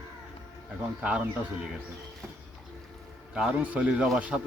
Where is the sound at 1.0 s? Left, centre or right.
Centre.